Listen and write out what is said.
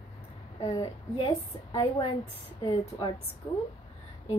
Yes, I went to art school in